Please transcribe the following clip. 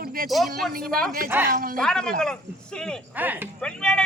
தோப்பூர் சிவா, தாரமங்கலம் சீனி. பெண் வேட.